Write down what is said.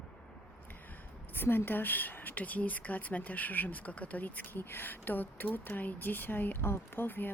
Cmentarz Szczecińska, cmentarz rzymskokatolicki. To tutaj dzisiaj opowiem.